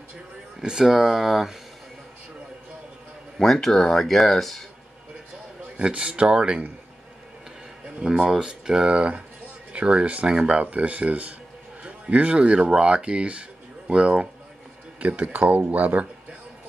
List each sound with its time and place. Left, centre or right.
0.6 s speech: centre
3.3 s speech: centre
5.8 s speech: right
8.0 s speech: centre; by 16.1 s right